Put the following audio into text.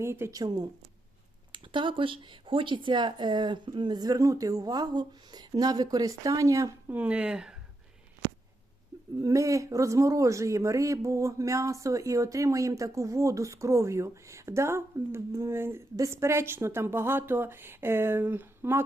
Чому. Також хочеться звернути увагу на використання. Ми розморожуємо рибу, м'ясо і отримуємо таку воду з кров'ю. Да? Безперечно, там багато.